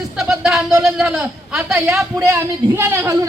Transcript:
शिस्तबद्ध आंदोलन झालं. आता यापुढे आम्ही धिंगाणा घालून.